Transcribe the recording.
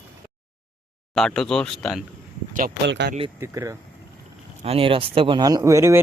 काटो चोरस्तान चप्पल कारली तिकडं आणि रस्ते पण व्हेरी व्हेरी.